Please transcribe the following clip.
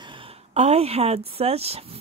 I had such